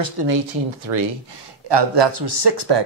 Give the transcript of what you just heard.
In 1803, that's with six-pack.